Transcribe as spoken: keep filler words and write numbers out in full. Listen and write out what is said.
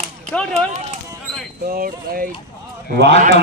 வாட்டம்.